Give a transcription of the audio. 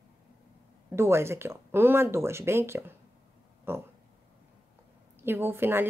Duas aqui, ó. Uma, duas, bem aqui, ó. Ó. E vou finalizar.